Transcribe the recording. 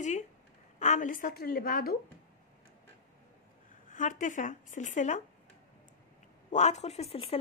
دي اعمل السطر اللي بعده، هرتفع سلسلة وادخل في السلسلة.